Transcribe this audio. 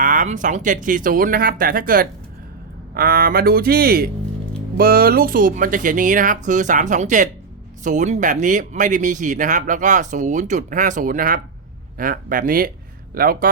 327-0นะครับ แต่ถ้าเกิด มาดูที่ เบอร์ลูกสูบมันจะเขียนอย่างนี้นะครับ คือ 327 0 แบบนี้ไม่ได้มีขีดนะครับ แล้วก็ 0.50 นะครับ นะฮะแบบนี้แล้วก็